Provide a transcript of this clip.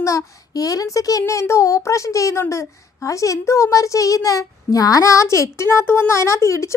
ഏലിയൻസൊക്കെ എന്നെ എന്തോ ഓപ്പറേഷൻ ചെയ്യുന്നുണ്ട്. പക്ഷെ എന്തോ അവന്മാർ ചെയ്യുന്നേ? ഞാൻ ആ ജെറ്റിനകത്ത് വന്ന് അതിനകത്ത് ഇടിച്ച്.